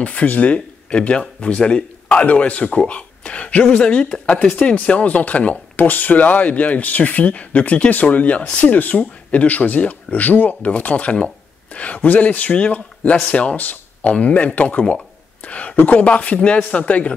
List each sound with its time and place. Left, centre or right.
0.0 s a man's voice: left
8.7 s speech: left